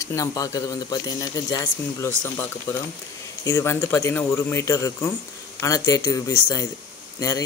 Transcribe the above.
நம்ம பார்க்குறது வந்து பார்த்தீங்கன்னாக்கா ஜாஸ்மின் ப்ளவுஸ் தான் பார்க்க போகிறோம். இது வந்து பார்த்தீங்கன்னா 1 மீட்டர் இருக்கும். ஆனால் 30 ருபீஸ் தான் இது. நிறைய.